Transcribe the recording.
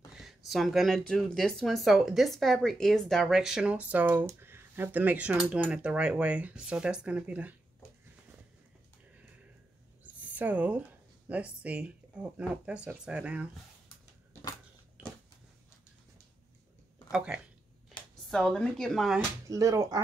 So I'm going to do this one. So this fabric is directional, so I have to make sure I'm doing it the right way. So that's going to be the, so let's see. Oh, no, that's upside down. Okay. So let me get my little